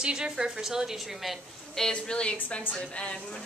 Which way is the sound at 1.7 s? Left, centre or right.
Centre.